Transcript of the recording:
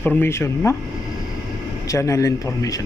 Information, no? Channel information.